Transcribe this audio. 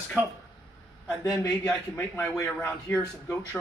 Cover. And then maybe I can make my way around here, some goat.